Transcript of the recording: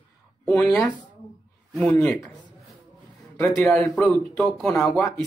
uñas, muñecas. Retirar el producto con agua y